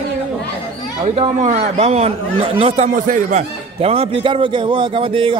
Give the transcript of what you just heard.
Ahorita vamos, no estamos serios, va. Te van a explicar porque vos acabas de llegar.